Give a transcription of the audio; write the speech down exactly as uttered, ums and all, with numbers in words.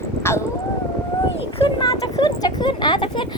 เอ้ยขึ้นมาจะขึ้นจะขึ้นอ่ะจะขึ้น